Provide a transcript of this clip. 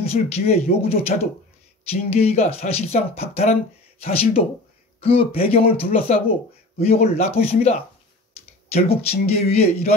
진술 기회 요구조차도 징계위가 사실상 박탈한 사실도 그 배경을 둘러싸고 의혹을 낳고 있습니다. 결국 징계위의 이러한